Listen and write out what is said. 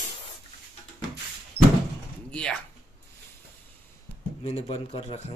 गया, मैंने बंद कर रखा।